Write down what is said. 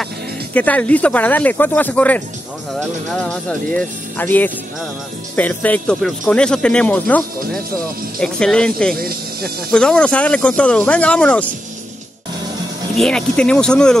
¿Qué tal? ¿Listo para darle? ¿Cuánto vas a correr? Vamos a darle nada más a 10. A 10. Nada más. Perfecto, pero pues con eso tenemos, ¿no? Con eso. Excelente. Pues vámonos a darle con todo. Venga, vámonos. Y bien, aquí tenemos a uno de los